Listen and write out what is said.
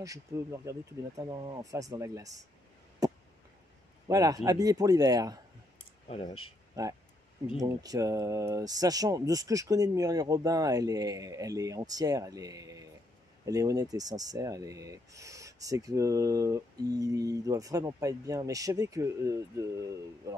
Je peux me regarder tous les matins en face dans la glace. Voilà, habillé pour l'hiver. Ah la vache. Ouais. Donc, sachant de ce que je connais de Muriel Robin, elle est entière, elle est honnête et sincère. C'est que il doit vraiment pas être bien. Mais je savais que alors